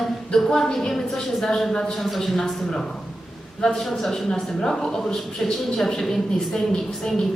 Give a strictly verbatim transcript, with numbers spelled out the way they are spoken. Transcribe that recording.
Dokładnie wiemy, co się zdarzy w dwa tysiące osiemnastym roku. W dwa tysiące osiemnastym roku oprócz przecięcia przepięknej wstęgi, wstęgi.